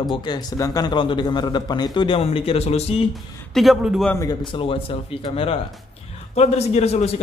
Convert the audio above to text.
Bokeh. Sedangkan kalau untuk di kamera depan itu dia memiliki resolusi 32 megapiksel wide selfie kamera. Kalau dari segi resolusi